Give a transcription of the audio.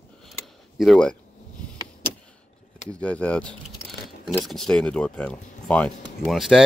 Either way, get these guys out, and this can stay in the door panel. Fine. You want to stay?